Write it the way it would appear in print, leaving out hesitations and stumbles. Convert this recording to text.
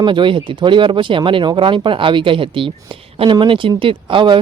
જોઈ હતી. થોડીવાર પછી અમારી નોકરાણી પણ આવી ગઈ હતી અને મને ચિંતિત.